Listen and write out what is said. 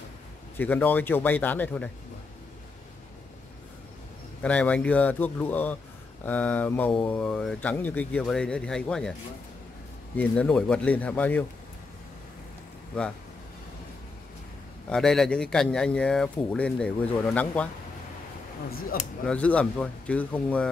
Chỉ cần đo cái chiều bay tán này thôi này. Cái này mà anh đưa thuốc lũa màu trắng như cái kia vào đây nữa thì hay quá nhỉ. Nhìn nó nổi bật lên hả bao nhiêu. Và ở đây là những cái cành anh phủ lên để vừa rồi nó nắng quá. Nó giữ ẩm. Nó giữ ẩm thôi chứ không.